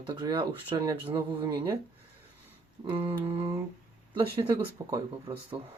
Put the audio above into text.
Także ja uszczelniacz znowu wymienię. Dla świętego spokoju po prostu.